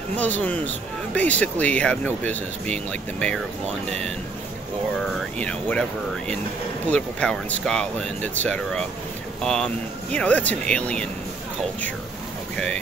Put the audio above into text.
Muslims basically have no business being like the mayor of London or, you know, whatever in political power in Scotland, etc. You know, that's an alien culture, okay?